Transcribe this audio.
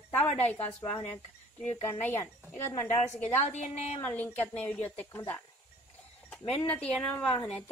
තව ඩයිකාස්ට් වාහනයක් රිවිව් කරන්න යන්නේ. ඒකත් මම ඩාරස් එකේ දාලා තියෙන්නේ. මම ලින්ක් එකත් මේ වීඩියෝත් එක්කම දාන්නම්. මෙන්න තියෙනවා වාහනය.